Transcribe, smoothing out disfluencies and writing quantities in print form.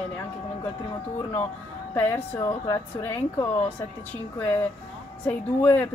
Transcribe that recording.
Anche comunque al primo turno perso con la Tsurenko 7-5, 6-2,